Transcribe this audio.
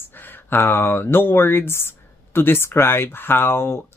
No words to describe how